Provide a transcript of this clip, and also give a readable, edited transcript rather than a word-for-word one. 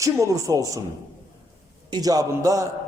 Kim olursa olsun icabında.